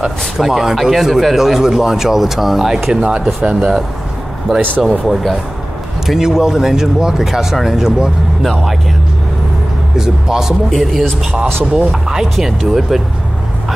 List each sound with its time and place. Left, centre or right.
0.4 s speech: centre
2.9 s speech: centre
5.0 s speech: centre
8.4 s speech: centre
9.9 s speech: centre
10.7 s speech: centre